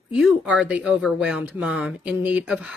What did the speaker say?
You are the overwhelmed mom in need of